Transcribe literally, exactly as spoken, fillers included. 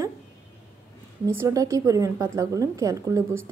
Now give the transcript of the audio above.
মিশ্রণটা কী পরিমাণ পাতলা করলাম খেয়াল করলে বুঝতে।